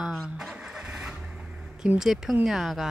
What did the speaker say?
김제 평야가.